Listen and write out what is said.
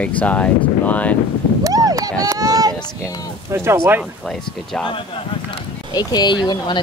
Break side to line. Line catches the disc in Nice job, White. Place. Good job. AKA you wouldn't want to.